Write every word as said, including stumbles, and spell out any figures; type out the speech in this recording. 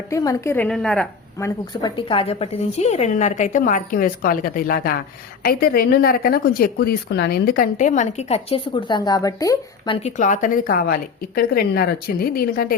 మనకి రెండున్నర మనకి ఉక్సు పట్టి కాజా పట్టి నుంచి రెండున్నరకి అయితే మార్కింగ్ వేసుకోవాలి కదా ఇలాగా. అయితే రెండున్నర కన్నా కొంచెం ఎక్కువ తీసుకున్నాను, ఎందుకంటే మనకి కట్ చేసి కుడతాం కాబట్టి మనకి క్లాత్ అనేది కావాలి. ఇక్కడికి రెండున్నర వచ్చింది, దీనికంటే.